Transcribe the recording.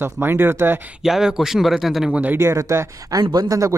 Of mind ಇರುತ್ತೆ, ಯಾವ್ಯಾವ question ಬರುತ್ತೆ ಅಂತ ನಿಮ್ಗೊಂದು ಐಡಿಯಾ ಇರುತ್ತೆ. ಆ್ಯಂಡ್ ಬಂದಂಥ.